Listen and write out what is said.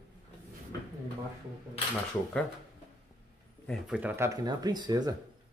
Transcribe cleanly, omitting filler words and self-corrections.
Ele machuca, né? Machuca. É, foi tratado que nem uma princesa.